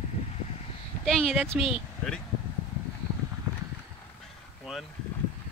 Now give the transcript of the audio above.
Dang it, that's me. Ready? 1.